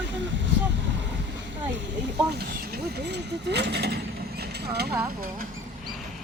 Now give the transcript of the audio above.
അയ്യോ, ഇത്. ആ, വാ.